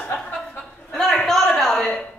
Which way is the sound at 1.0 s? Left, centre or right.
Centre.